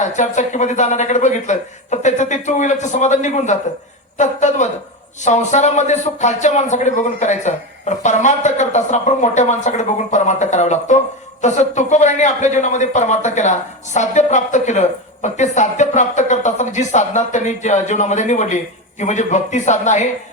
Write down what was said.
चारचाकीमध्ये जाणाऱ्याकडे बघितलं तर त्याचं ते टू व्हीलरचं समाधान निघून जातं. तर तद्वत संसारामध्ये सुख खालच्या माणसाकडे बघून करायचं, पण परमार्थ करत असताना आपण मोठ्या माणसाकडे बघून परमार्थ करावा लागतो. तसं तुकोबारायांनी आपल्या जीवनामध्ये परमार्थ केला, साध्य प्राप्त केलं. पण ते साध्य प्राप्त करत असताना जी साधना त्यांनी जीवनामध्ये निवडली ती म्हणजे भक्ती साधना आहे.